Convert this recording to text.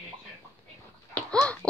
헉!